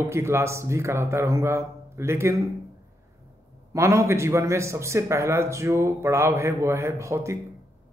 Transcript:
की क्लास भी कराता रहूँगा। लेकिन मानव के जीवन में सबसे पहला जो पड़ाव है वह है भौतिक।